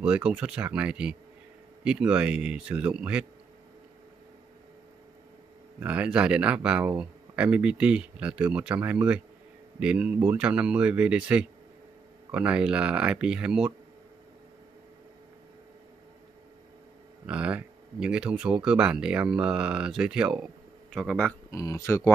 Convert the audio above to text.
Với công suất sạc này thì ít người sử dụng hết. Đấy, giải điện áp vào MPPT là từ 120 đến 450 VDC. Con này là IP21. Đấy, những cái thông số cơ bản để em giới thiệu cho các bác sơ qua.